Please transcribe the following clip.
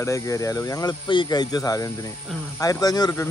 കടയിൽ കയറിയാലും ഞങ്ങളിപ്പോ ഈ കഴിച്ച സാധനത്തിന് 1500 റുപ്യ.